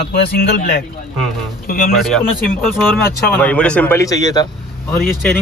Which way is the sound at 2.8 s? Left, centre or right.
Centre.